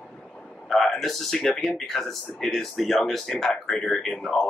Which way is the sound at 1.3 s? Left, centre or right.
Centre.